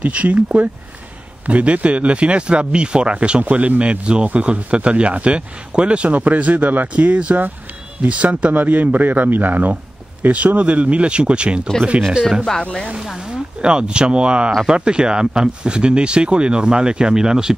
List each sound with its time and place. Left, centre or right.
0.0 s speech: right
6.9 s speech: right
8.5 s a man's voice: right
10.2 s speech: right
13.2 s speech: right